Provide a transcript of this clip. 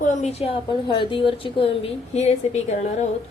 कोळंबीची आपण हळदीवरची कोळंबी ही रेसिपी करणार आहोत.